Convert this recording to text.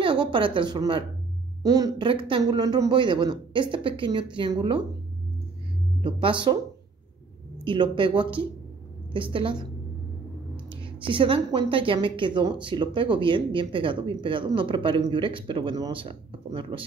Le hago para transformar un rectángulo en romboide? Bueno, este pequeño triángulo lo paso y lo pego aquí, de este lado. Si se dan cuenta, ya me quedó, si lo pego bien, bien pegado, bien pegado, no preparé un diurex, pero bueno, vamos a ponerlo así.